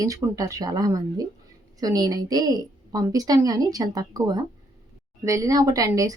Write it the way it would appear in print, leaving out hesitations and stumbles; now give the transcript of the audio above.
చేయించుకుంటారు చాలామంది. సో నేనైతే పంపిస్తాను కానీ చాలా తక్కువ. వెళ్ళినా ఒక 10 డేస్.